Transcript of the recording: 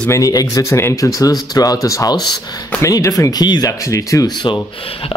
Many exits and entrances throughout this house, many different keys actually too. So